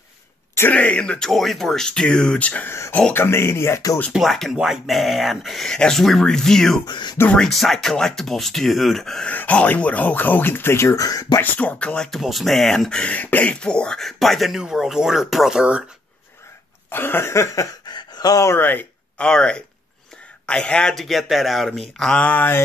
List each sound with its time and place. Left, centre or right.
0.6 s speech: centre
1.3 s speech: centre; by 3.8 s left
4.1 s speech: centre
6.9 s speech: left
7.2 s speech: centre
9.3 s speech: centre
11.0 s speech: left
11.4 s speech: centre
12.1 s speech: centre
16.9 s speech: left
17.8 s a sound: left
18.3 s speech: left
18.6 s speech: left
19.1 s speech: centre